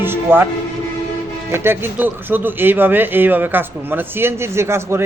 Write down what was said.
Watt. এটা কিন্তু শুধু এইভাবে এইভাবে কাজ করবো, মানে সিএনজির যে কাজ করে।